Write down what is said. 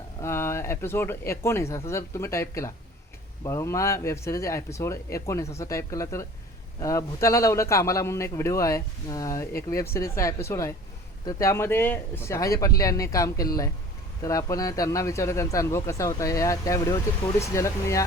Episode 19 असं जर तुम्ही टाईप केला, बाळूमामा web series episode 19 असं टाईप केला तर भूताला लावलं कामाला म्हणून एक व्हिडिओ आहे, एक वेबसिरीजचा एपिसोड आहे. तर त्यामध्ये शहाजी पाटील यांनी काम केलेलं आहे. तर आपण त्यांना विचारूया त्यांचा अनुभव कसा होता. या त्या व्हिडिओची थोडीशी झलक मी या.